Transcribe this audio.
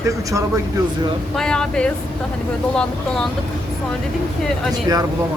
3 araba gidiyoruz ya. Bayağı Beyazıt'ta hani böyle dolandık dolandık. Sonra dedim ki hani Hiçbir yer bulamadık.